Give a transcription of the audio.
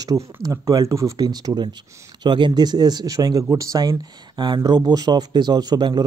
To 12 to 15 students. So again, this is showing a good sign. And Robosoft is also Bangalore